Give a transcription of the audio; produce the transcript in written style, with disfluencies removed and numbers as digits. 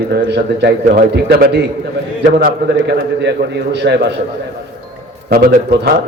বিনয়ের সাথে চাইতে হয়, ঠিক না বা ঠিক? যেমন আপনাদের এখানে যদি এখন ইউনূস সাহেব আসেন, আমাদের প্রধান।